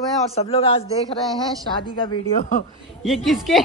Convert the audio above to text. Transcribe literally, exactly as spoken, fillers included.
और सब लोग आज देख रहे हैं शादी का वीडियो। ये किसके?